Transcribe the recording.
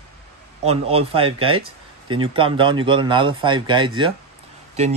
On all 5 guides. Then you come down, you got another 5 guides here. Then